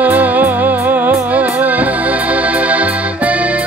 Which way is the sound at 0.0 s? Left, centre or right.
Right.